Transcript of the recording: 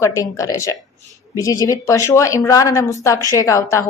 Cutting કરે છે. બીજી જીવિત પશુઓ ઇમરાન અને મુસ્તાક શેખ આવતા.